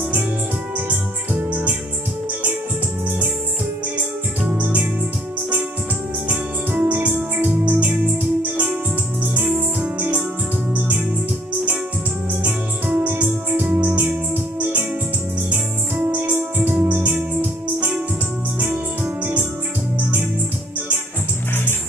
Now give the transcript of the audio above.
(no speech)